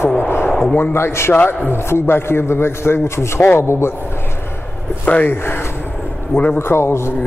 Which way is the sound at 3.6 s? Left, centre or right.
Left.